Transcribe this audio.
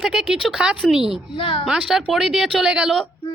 থেকে কিছু খাসনি? না। মাস্টার পড়িয়ে দিয়ে চলে গেল।